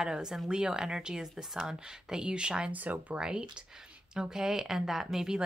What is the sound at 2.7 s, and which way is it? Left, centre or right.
Speech, right.